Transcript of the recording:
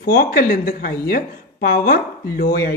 Focal length high, power low.